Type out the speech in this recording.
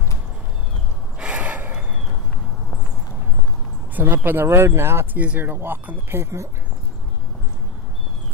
So I'm up on the road now. It's easier to walk on the pavement.